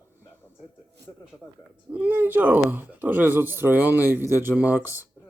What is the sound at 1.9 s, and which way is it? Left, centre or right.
Speech, right.